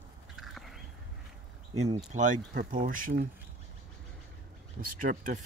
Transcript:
In plague proportion, the Streptophyllum.